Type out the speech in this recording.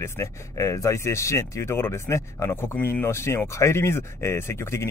ですね、財政支援というところですね、国民の支援を顧みず、積極的に。